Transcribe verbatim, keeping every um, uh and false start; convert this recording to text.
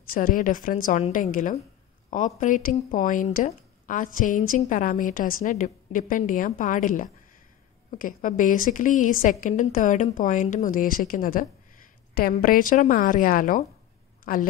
ചെറിയ ഡിഫറൻസ് ഉണ്ടെങ്കിലും operating point ആ ചേഞ്ചിങ് പാരാമീറ്റേഴ്സിനെ ഡിപ്പെൻഡ് ചെയ്യാൻ പാടില്ല. ഓക്കെ, അപ്പോൾ ബേസിക്കലി ഈ സെക്കൻഡും തേർഡും പോയിൻറ്റും ഉദ്ദേശിക്കുന്നത് ടെമ്പറേച്ചർ മാറിയാലോ.